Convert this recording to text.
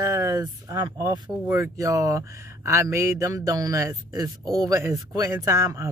Yes, I'm off of work, y'all. I made them donuts. It's over. It's quitting time. I'm